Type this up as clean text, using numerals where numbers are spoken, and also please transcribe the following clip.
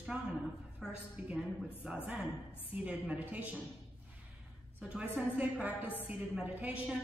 Strong enough, first begin with Zazen, seated meditation. So Tohei Sensei practiced seated meditation.